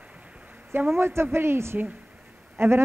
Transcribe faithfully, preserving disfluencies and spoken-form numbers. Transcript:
Siamo molto felici. È veramente